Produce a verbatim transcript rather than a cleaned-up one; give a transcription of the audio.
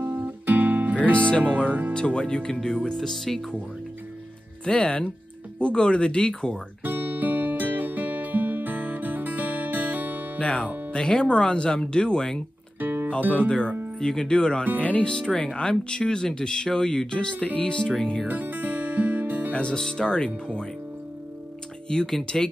Very similar to what you can do with the C chord. Then we'll go to the D chord. Now, the hammer-ons I'm doing, although they're, you can do it on any string, I'm choosing to show you just the E string here as a starting point. You can take